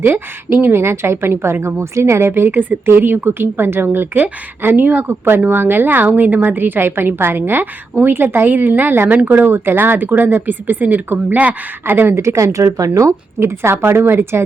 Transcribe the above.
நீங்கள் வேணால் ட்ரை பண்ணி பாருங்கள். மோஸ்ட்லி நிறைய பேருக்கு தெரியும் குக்கிங் பண்ணுறவங்களுக்கு. நியூவாக குக் பண்ணுவாங்கல்ல, அவங்க இந்த மாதிரி ட்ரை பண்ணி பாருங்கள். உங்கள் வீட்டில் தயிர் இல்லைன்னா லெமன் கூட ஊற்றலாம். அது கூட அந்த பிசு பிசுன்னு இருக்கும்ல, அதை வந்துட்டு கண்ட்ரோல் பண்ணும். இங்கிட்டு சாப்பாடும் வடிச்சாச்சு.